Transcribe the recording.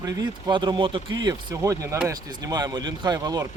Привіт, Квадромото Київ. Сьогодні нарешті знімаємо Лінхай Valor.